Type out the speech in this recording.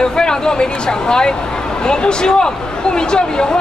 有非常多的媒体想拍，我们不希望不明就里的话。